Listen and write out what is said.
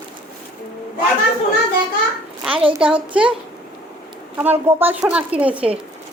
দেখা শোনা দেখা। আর এইটা হচ্ছে আমার গোপাল সোনা কিনেছে।